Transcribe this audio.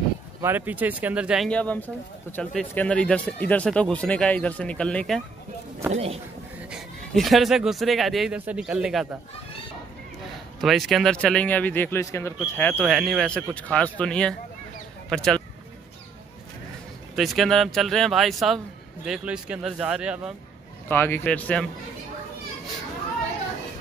हमारे पीछे इसके अंदर जाएंगे अब हम सब, तो चलते इसके अंदर। इधर से तो घुसने का है, इधर से निकलने का है, इधर से घुसने का है, इधर से निकलने का था। तो भाई इसके अंदर चलेंगे अभी, देख लो इसके अंदर कुछ है तो है नहीं, वैसे कुछ खास तो नहीं है, पर चल। तो इसके अंदर हम चल रहे हैं भाई साहब, देख लो इसके अंदर जा रहे हैं अब हम। तो आगे फिर से हम।